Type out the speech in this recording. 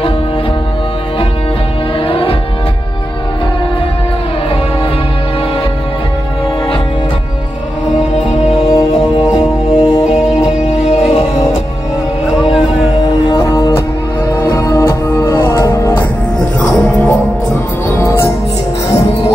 (no speech)